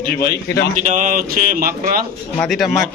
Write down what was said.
জি ভাই, এটা মাদিটা হচ্ছে মাকড়া। মাদিটা।